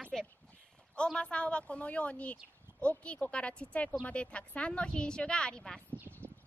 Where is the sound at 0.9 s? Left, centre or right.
Centre.